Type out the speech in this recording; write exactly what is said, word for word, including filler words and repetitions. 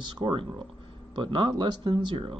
Scoring rule, but not less than zero.